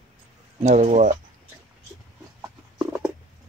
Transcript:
Another what?